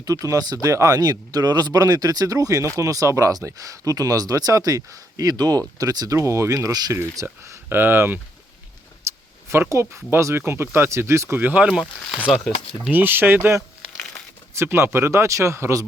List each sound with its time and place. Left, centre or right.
0.0 s speech: right
6.1 s speech: right
9.1 s a sound: right
9.5 s speech: right
11.3 s speech: centre
11.7 s speech: centre
12.9 s speech: right